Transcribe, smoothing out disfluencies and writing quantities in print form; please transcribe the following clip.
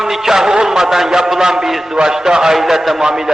Nikahı olmadan yapılan bir izdivaçta aile tamamıyla